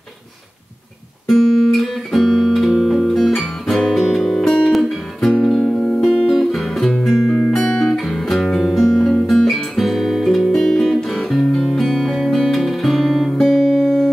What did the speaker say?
(no speech)